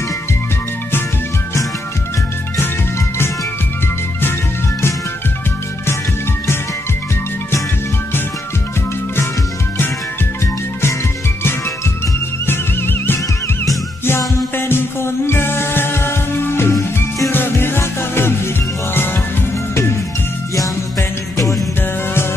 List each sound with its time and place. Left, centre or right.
10.4 s music: left
12.4 s music: left
21.4 s music: left